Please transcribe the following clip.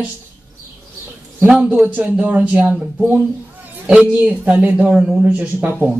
9 duhet të çojnë dorën që janë në punë, e një ta le dorën ulur që është i papunë.